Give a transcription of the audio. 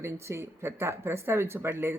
గురించి ప్రస్తావించబడలేదు.